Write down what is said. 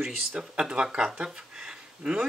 Юристов, адвокатов, ну.